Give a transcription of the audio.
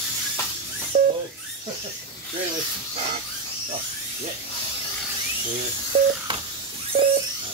Oh, straight away. Oh, yeah. Clear.